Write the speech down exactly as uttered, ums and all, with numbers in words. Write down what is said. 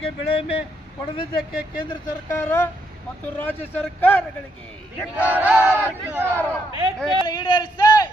ಬೆಳೆ ವಿಮೆ ಕೊಡದಿದ್ದಕ್ಕೆ ಕೇಂದ್ರ ಸರ್ಕಾರ ಮತ್ತು ರಾಜ್ಯ ಸರ್ಕಾರಗಳಿಗೆ ಬೇಡಿಕೆ ಈಡೇರಿಸಿ.